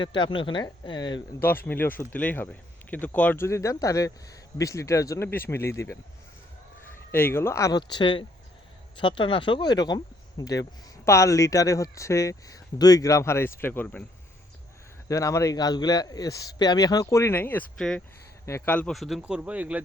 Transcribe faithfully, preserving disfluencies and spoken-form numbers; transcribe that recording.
ক্ষেত্রে আপনি ওখানে দশ মিলি ওষুধ দিলেই হবে, কিন্তু কর যদি দেন তাহলে বিশ লিটারের জন্য বিশ মিলি দিবেন। এইগুলো। আর হচ্ছে ছত্রাকনাশকও এরকম যে পার লিটারে হচ্ছে দুই গ্রাম হারে স্প্রে করবেন। যেমন আমার এই গাছগুলো স্প্রে আমি এখনও করি নাই, স্প্রে কাল পরশু দিন করবো এগুলো।